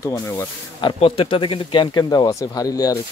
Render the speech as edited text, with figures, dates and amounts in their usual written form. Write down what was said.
মানের ওয়ার। আর প্রত্যেকটাতে কিন্তু can can দেওয়া আছে, ভারী লেয়ার।